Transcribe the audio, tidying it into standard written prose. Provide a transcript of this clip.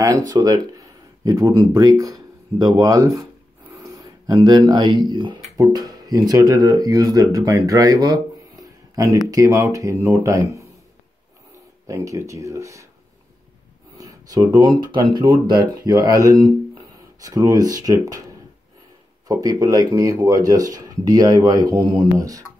Hand so that it wouldn't break the valve, and then I used my driver, and it came out in no time. Thank you, Jesus. So don't conclude that your Allen screw is stripped for people like me who are just DIY homeowners.